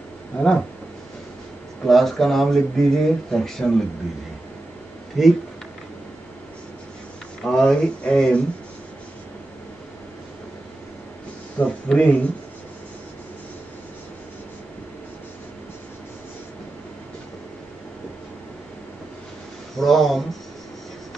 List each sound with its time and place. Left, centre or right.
0.4 s speech: centre
1.9 s speech: centre
5.2 s speech: centre
7.4 s speech: centre
11.6 s a sound: left
12.0 s speech: left
19.8 s speech: centre